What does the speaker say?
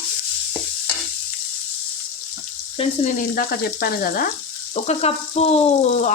Friends, నేను ఇందాక చెప్పాను కదా, ఒక కప్పు.